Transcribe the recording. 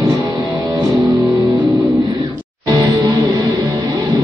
(no speech)